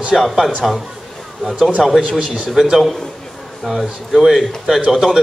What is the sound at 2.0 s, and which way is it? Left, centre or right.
Speech, right.